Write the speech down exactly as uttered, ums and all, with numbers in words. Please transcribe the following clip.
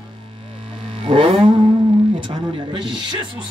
ኦ ህፃኑን ያለች በኢየሱስ።